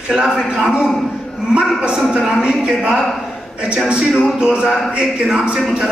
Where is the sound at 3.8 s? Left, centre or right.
Right.